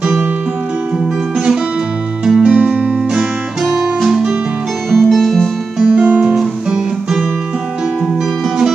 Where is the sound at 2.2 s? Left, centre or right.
Centre.